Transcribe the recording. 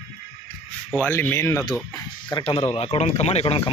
ಓ, ಅಲ್ಲಿ ಮೇನ್ ಅದು ಕರೆಕ್ಟ್ ಅಂದ್ರೆ ಅವರು ಆ ಕಡೆ ಒಂದು ಕಮಾನ್, ಈ ಕಡೆ ಒಂದು ಕಮಾನ್.